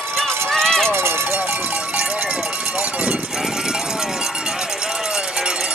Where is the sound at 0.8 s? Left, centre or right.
Right.